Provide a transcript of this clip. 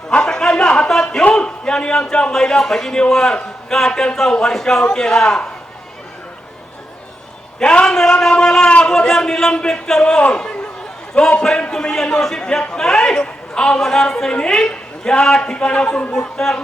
हाताखाली हातात घेऊन यांनी आमच्या महिला भगिनीवर काट्यांचा वर्षाव केला. त्या नराधमाला अगोदर निलंबित करून जोपर्यंत तुम्ही एनओसी देत नाही, हा वडार सैनिक या ठिकाणातून उठणार.